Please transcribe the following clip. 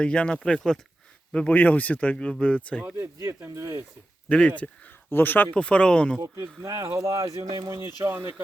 Я, наприклад, би боявся так би цей. Ну, дітям дивіться. Дивіться, лошак по фараону. Попід нього лазів, йому нічого не.